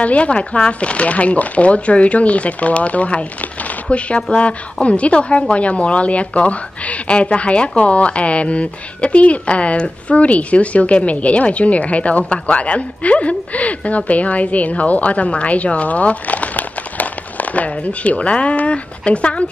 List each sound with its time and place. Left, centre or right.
0.0 s speech: left